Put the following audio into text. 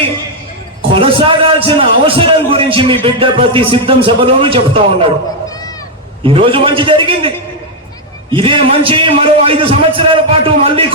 కొనసాగాల్సిన అవసరం గురించి మీ బిడ్డ ప్రతి సిద్ధం సభలోనూ చెప్తా ఉన్నాడు. ఈరోజు మంచి జరిగింది. ఇదే మంచి మరో 5 సంవత్సరాల పాటు మళ్ళీ.